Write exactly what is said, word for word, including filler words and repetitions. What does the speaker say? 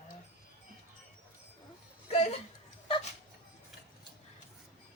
कैसे?